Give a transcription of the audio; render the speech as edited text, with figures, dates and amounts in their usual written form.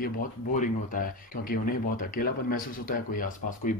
बहुत बोरिंग होता है, क्योंकि उन्हें बहुत अकेलापन महसूस होता है, कोई आसपास कोई।